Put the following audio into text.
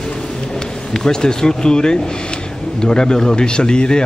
Di queste strutture dovrebbero risalire